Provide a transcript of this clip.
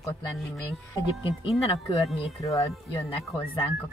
Szokott lenni még. Egyébként innen a környékről jönnek hozzánk a